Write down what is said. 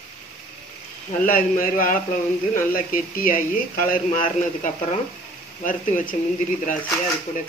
நல்லா இது மாதிரி வாழைப்பழம் வந்து நல்லா கெட்டியாகி கலர் மாறினதுக்கப்புறம் வறுத்து வச்ச முந்திரி திராட்சையை அது கூட.